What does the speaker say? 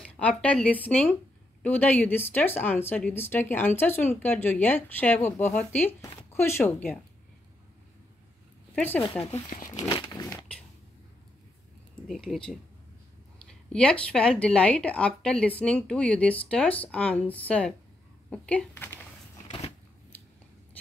After listening to the Yudhishthir's answer. Yudhishthir के answer सुनकर जो यक्ष है वो बहुत ही खुश हो गया। फिर से बता दूं, एक मिनट देख लीजिए। Yaksh felt delight after listening to Yudhishthir's answer. Okay.